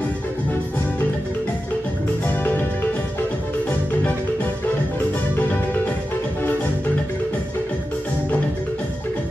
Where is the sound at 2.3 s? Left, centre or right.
Left.